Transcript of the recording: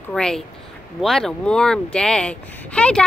Great. What a warm day. Hey,